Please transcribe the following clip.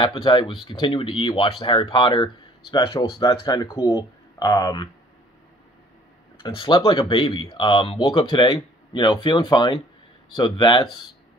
Appetite, was continuing to eat, watched the Harry Potter special, so that's kind of cool. And slept like a baby. Woke up today, you know, feeling fine. So that's